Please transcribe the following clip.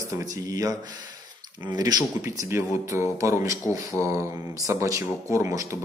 И я решил купить себе вот пару мешков собачьего корма, чтобы